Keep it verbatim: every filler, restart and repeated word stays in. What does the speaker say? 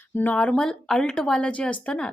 Normal अल्टवालं जे असतं ना.